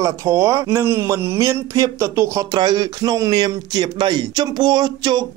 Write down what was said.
លធម៌និងមិនមានភាពទទួលខុសត្រូវក្នុងនាមជាប្តី។ ចំពោះជោគ